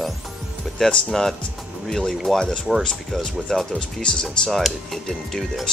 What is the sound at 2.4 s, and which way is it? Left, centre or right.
Speech, centre.